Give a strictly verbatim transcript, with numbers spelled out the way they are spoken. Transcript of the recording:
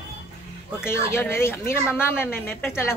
Porque yo, yo le dije, mira mamá, me, me, me presta la